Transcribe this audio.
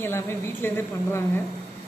எல்லாமே வீட்டிலேருந்தே பண்ணுறாங்க.